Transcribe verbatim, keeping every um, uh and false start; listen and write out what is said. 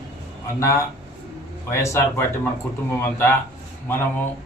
అన్న, వైఎస్ఆర్ పార్టీ మన కుటుంబం అంతా మనము.